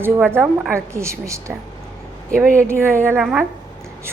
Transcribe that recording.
কাজু বাদাম আর কিশমিশটা। এবার রেডি হয়ে গেল আমার।